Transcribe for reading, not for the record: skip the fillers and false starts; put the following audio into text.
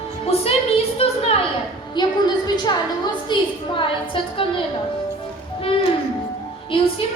Усе місто знає, яку незвичайну властивість має ця тканина. І усім.